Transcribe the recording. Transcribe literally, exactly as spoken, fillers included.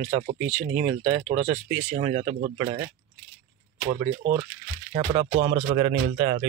आपको पीछे नहीं मिलता है, थोड़ा सा स्पेस यहाँ मिल जाता है, बहुत बड़ा है, बहुत बढ़िया। और यहाँ पर आपको आमरस वगैरह नहीं मिलता है आगे।